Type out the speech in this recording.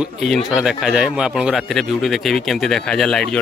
ଏଇ ଜିନିଷଟା ଦେଖାଯାଏ। ମୁଁ ଆପଣଙ୍କୁ ରାତିରେ ଭିଉଟି ଦେଖେଇବି କେମିତି ଦେଖାଯାଏ ଲାଇଟ୍।